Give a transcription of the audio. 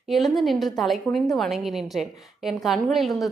எழுந்து நின்று தலை குனிந்து வணங்கி நின்றேன். என் கண்களிலிருந்து